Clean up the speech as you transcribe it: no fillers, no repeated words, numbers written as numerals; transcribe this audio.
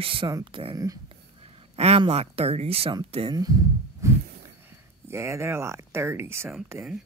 Something. I'm like 30 something. Yeah, they're like 30 something.